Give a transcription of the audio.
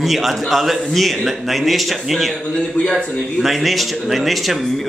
Ні, але ні, найнижча, ні. Вони не бояться, не вірять. Найнижча.